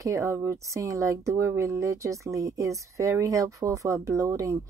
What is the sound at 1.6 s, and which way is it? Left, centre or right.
Speech, right.